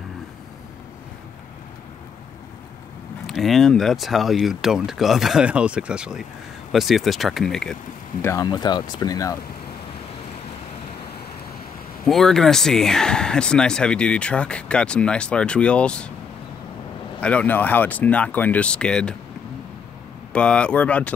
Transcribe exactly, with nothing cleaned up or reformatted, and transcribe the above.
And that's how you don't go up a hill successfully. Let's see if this truck can make it down without spinning out. We're gonna see. It's a nice heavy-duty truck. Got some nice large wheels. I don't know how it's not going to skid, but we're about to